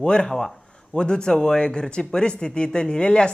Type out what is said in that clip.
वर हवा. वधूचं वय, घरची परिस्थिती तर लिहिलेली.